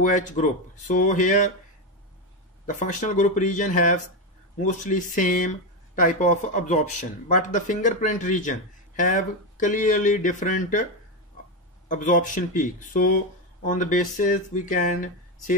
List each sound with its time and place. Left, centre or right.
0.0 s speech: left
2.6 s speech: left
11.9 s speech: left